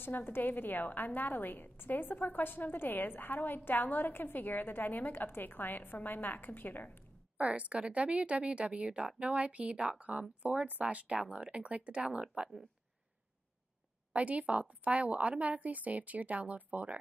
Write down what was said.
Of the day video. I'm Natalie. Today's support question of the day is, how do I download and configure the Dynamic Update Client from my Mac computer? First, go to www.noip.com/download and click the download button. By default, the file will automatically save to your download folder.